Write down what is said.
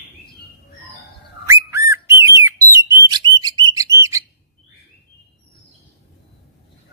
(no speech)